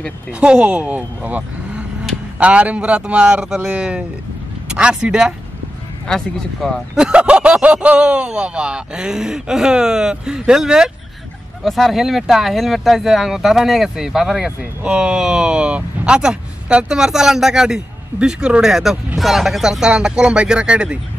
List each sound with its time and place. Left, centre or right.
0.3 s speech: centre
6.0 s speech: centre
7.0 s speech: centre